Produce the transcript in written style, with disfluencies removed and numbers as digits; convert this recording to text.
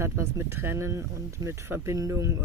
Hat was mit Trennen und mit Verbindung.